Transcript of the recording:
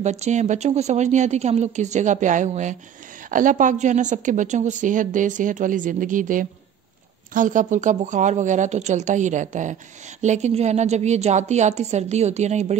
बच्चे हैं, बच्चों को समझ नहीं आती कि हम लोग किस जगह पे आए हुए हैं। अल्लाह पाक जो है ना सबके बच्चों को सेहत दे, सेहत वाली ज़िंदगी दे। हल्का फुल्का बुखार वगैरह तो चलता ही रहता है, लेकिन जो है ना जब ये जाती आती सर्दी होती है ना, ये बड़ी।